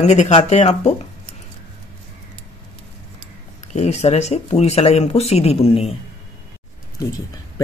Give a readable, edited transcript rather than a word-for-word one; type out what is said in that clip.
दिखाते हैं आपको कि इस तरह से पूरी सिलाई हमको सीधी बुननी है। देखिए।